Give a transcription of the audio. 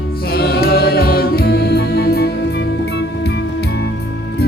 사랑은.